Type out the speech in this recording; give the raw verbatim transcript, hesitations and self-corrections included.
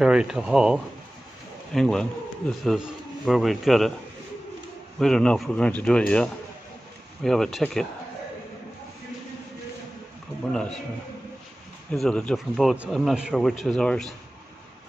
Ferry to Hull, England. This is where we get it. We don't know if we're going to do it yet. We have a ticket, but we're not sure. These are the different boats. I'm not sure which is ours.